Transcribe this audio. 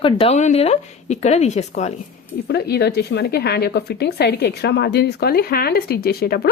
Down ఉంది కదా, ఇక్కడ తీసేసుకోవాలి. ఇప్పుడు ఇది వచ్చేసి మనకి హ్యాండ్ యొక్క ఫిట్టింగ్. సైడ్కి ఎక్స్ట్రా మార్జిన్ తీసుకోవాలి. హ్యాండ్ స్టిచ్ చేసేటప్పుడు.